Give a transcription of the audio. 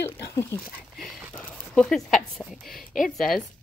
Don't need that. What does that say? It says,